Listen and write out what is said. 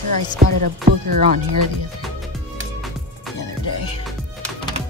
I spotted a booger on here the other day.